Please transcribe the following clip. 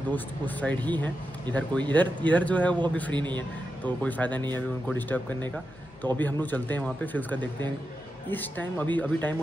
दोस्त उस साइड ही हैं, इधर कोई इधर जो है वो अभी फ्री नहीं है, तो कोई फ़ायदा नहीं है अभी उनको डिस्टर्ब करने का। तो अभी हम लोग चलते हैं वहाँ पे, फिर उसका देखते हैं। इस टाइम अभी टाइम।